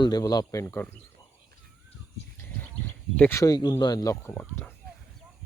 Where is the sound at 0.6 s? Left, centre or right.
Left.